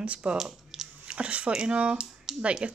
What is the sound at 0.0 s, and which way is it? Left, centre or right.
Speech, right.